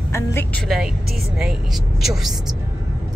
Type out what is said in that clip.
And literally, Disney is just